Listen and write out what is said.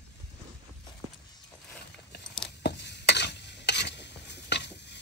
(no speech)